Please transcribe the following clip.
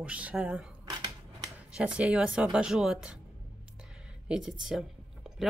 Сейчас я ее освобожу от, видите,